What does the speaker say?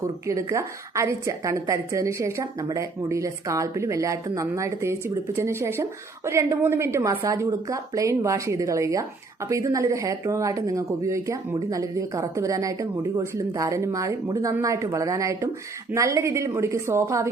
കുറുക്കിയെടുക്കുക. തണുത്തരിച്ചതിന് ശേഷം നമ്മുടെ മുടിയിലെ സ്കാൽപ്പിലും എല്ലായിടത്തും നന്നായിട്ട് തേച്ച് പിടിപ്പിച്ചതിന് ശേഷം ഒരു 2-3 മിനിറ്റ് മസാജ് കൊടുക്കുക. പ്ലെയിൻ വാഷ് ചെയ്ത് കളയുക. അപ്പോൾ ഇത് നല്ലൊരു ഹെയർ ടോണറായിട്ട് നിങ്ങൾക്ക് ഉപയോഗിക്കാം. മുടി നല്ല രീതിയിൽ കറുത്ത് വരാനായിട്ടും മുടി കൊഴിച്ചിലും താരനും മാറി മുടി നന്നായിട്ട് വളരാനായിട്ടും നല്ല രീതിയിൽ മുടിക്ക് സ്വാഭാവിക